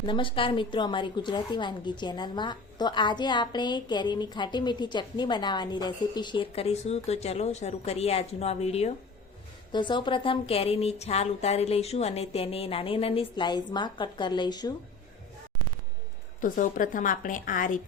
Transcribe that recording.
નમસ્કાર મિત્રો, અમારી ગુજરાતી વાનગી ચેનલમાં તો આજે આપણે કેરીની ખાટી મીઠી ચટણી બનાવવાની રેસીપી શેર કરીશું. તો ચલો શરૂ કરીએ આજનો આ વિડીયો. તો સૌપ્રથમ કેરીની છાલ ઉતારી લઈશું અને તેને નાની નાની સ્લાઇસમાં કટ કરી લઈશું. તો સૌપ્રથમ આપણે આ રીતે.